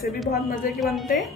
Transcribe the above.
भी बहुत मज़े के बनते हैं।